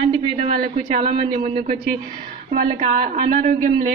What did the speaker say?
ఇలాంటి పేదవాళ్ళకు చాలామంది ముందుకొచ్చి వాళ్ళకి అనారోగ్యం.